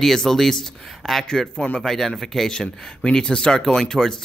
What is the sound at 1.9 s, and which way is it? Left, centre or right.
Speech, centre.